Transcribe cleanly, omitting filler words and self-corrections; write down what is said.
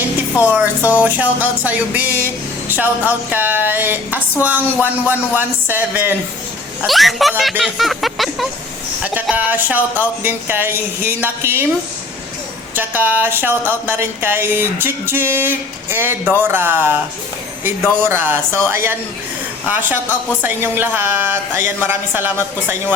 24. So, shout out sa UB. Shout out kay Aswang 1117. Aswang mga be. At saka shout out din kay Hina Kim. Tsaka shout out na rin kay Jik Jik Edora. Edora. So ayan, shout out po sa inyong lahat. Ayan, maraming salamat po sa inyong.